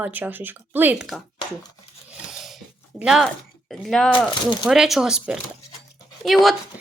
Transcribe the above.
Чашечка, плитка. Тю. Для, ну, горячого спирта. І от.